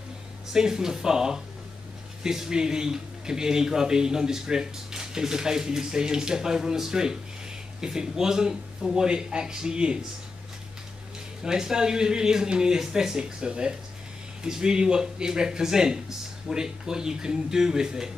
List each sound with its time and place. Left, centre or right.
0.5 s speech: centre
11.4 s speech: centre